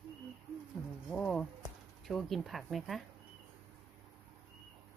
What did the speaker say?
โอ้โห โชว์กินผักไหมคะ